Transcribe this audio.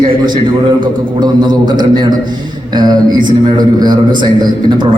ആയിട്ടുള്ള ഷെഡ്യൂളുകൾക്കൊക്കെ കൂടെ നിന്നതും ഒക്കെ തന്നെയാണ് ഈ സിനിമയുടെ ഒരു വേറൊരു സൈഡ്. പിന്നെ.